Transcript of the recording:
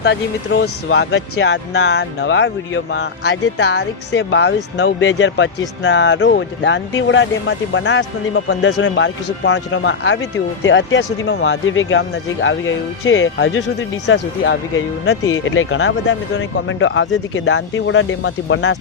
માતાજી મિત્રો, સ્વાગત છે આજના નવા વિડીયોમાં. આજે તારીખ છે 22/9/2025ના રોજ દાંતીવાડા ડેમમાંથી બનાસ નદીમાં 1512 ક્યુસેક પાણી છોડવામાં આવ્યું હતું. તે અત્યાર સુધીમાં મહાદેવી ગામ નજીક આવી ગયું છે. હજુ સુધી ડીસા સુધી આવી ગયું નથી. એટલે ઘણા બધા મિત્રોની કોમેન્ટો આવતી હતી કે દાંતીવાડા ડેમમાંથી બનાસ